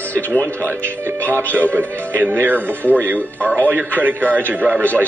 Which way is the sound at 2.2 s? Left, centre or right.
Right.